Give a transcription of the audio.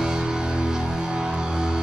(no speech)